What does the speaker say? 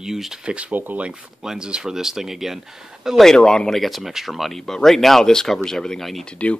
Used fixed focal length lenses for this thing again later on when I get some extra money. But right now this covers everything I need to do.